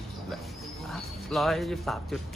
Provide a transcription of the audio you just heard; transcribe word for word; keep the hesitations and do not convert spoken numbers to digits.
ร้อยยี่สิบสามจุด